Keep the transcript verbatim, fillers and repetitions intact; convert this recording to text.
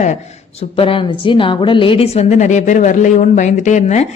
சூப்பராக இருந்துச்சு. நான் கூட லேடிஸ் வந்து நிறைய பேர் வரலையோன்னு பயந்துட்டே இருந்தேன்.